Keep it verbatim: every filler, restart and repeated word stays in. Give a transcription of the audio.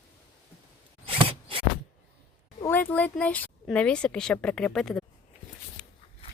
Ледь-ледь знайшла навісики, щоб прикріпити до.